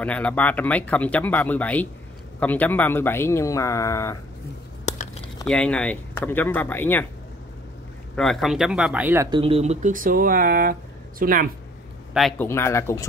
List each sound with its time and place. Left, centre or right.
0.0 s speech: centre
4.8 s a sound: left
5.5 s speech: centre
8.2 s speech: centre
9.4 s speech: right
12.1 s speech: centre